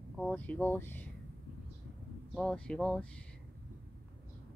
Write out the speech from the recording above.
ゴシゴシ。ゴシゴシ。